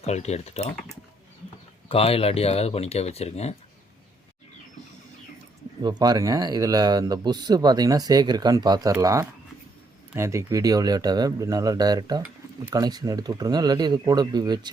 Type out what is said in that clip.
கழட்டி எடுத்துட்டோம். காயில் அடியாகாத பண்ணிக்க வச்சுருங்க. இப்போ பாருங்கள், இதில் இந்த புஷ்ஷு பார்த்தீங்கன்னா சேக் இருக்கான்னு பார்த்துடலாம். நேற்றுக்கு வீடியோ விளையாட்டாவே இப்படி நல்லா டைரெக்டாக கனெக்ஷன் எடுத்து விட்ருங்க. இல்லாட்டி இது கூட இப்படி வச்சு.